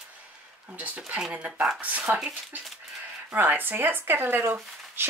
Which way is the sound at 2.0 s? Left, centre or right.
Centre.